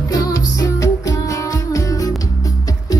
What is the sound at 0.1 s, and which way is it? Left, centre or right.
Music, left.